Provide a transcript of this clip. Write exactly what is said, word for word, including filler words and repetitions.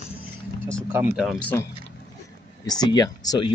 Just to come down. So you see, yeah, so you.